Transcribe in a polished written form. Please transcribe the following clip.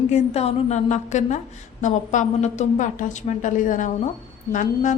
ನನಗಿಂತ ಅವನು ನನ್ನ ಅಕ್ಕನ್ನ, ನಮ್ಮ ಅಪ್ಪ ಅಮ್ಮನ ತುಂಬ ಅಟ್ಯಾಚ್ಮೆಂಟಲ್ಲಿದ್ದಾನೆ ಅವನು. ನನ್ನ.